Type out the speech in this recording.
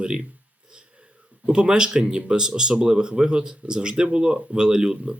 Горі. У помешканні без особливих вигод завжди було велелюдно.